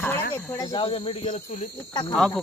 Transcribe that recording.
जाऊ दे, मीठ गेलं चुलीत.